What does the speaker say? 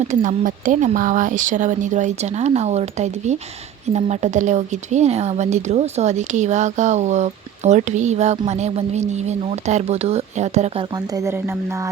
ಮತ್ತು ನಮ್ಮತ್ತೆ, ನಮ್ಮ ಮಾವ, ಎಷ್ಟು ಜನ ಬಂದಿದ್ದರು, 5 ಜನ. ನಾವು ಹೊರಡ್ತಾ ಇದ್ವಿ. ನಮ್ಮ ಆಟೋದಲ್ಲೇ ಹೋಗಿದ್ವಿ, ಬಂದಿದ್ದರು. ಸೊ ಅದಕ್ಕೆ ಇವಾಗ ಹೊರಟ್ವಿ, ಇವಾಗ ಮನೆಗೆ ಬಂದ್ವಿ. ನೀವೇ ನೋಡ್ತಾ ಇರ್ಬೋದು ಯಾವ ಥರ ಕರ್ಕೊತಾ ಇದ್ದಾರೆ ನಮ್ಮನ್ನ.